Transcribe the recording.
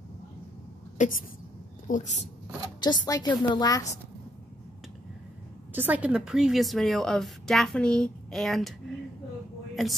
It looks just like in the previous video of Daphne and.